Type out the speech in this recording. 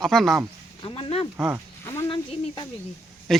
আপনার নাম? আমার নাম? হ্যাঁ। আমার নাম জিনিতা বিবি। এই।